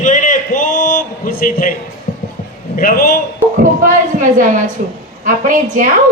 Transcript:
જોઈને ખૂબ ખુશી થઈ. રઘુ, ખૂબ જ મજામાં છું. આપણે જ્યાં